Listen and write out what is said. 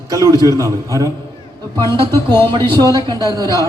കള്ളു കുടിച്ചു വരുന്ന ആള് ആരാ? പണ്ടത്തെ കോമഡി ഷോയിലൊക്കെ ഉണ്ടായിരുന്ന ഒരാൾ.